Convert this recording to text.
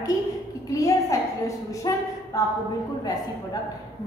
कि clear saturated solution, तो आपको बिल्कुल वैसी प्रोडक्ट।